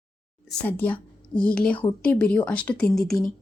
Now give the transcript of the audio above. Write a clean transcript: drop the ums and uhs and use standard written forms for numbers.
ಸದ್ಯ ಈಗಲೇ ಹೊಟ್ಟೆ ಬಿರಿಯೋ ಅಷ್ಟು ತಿಂದಿದ್ದೀನಿ.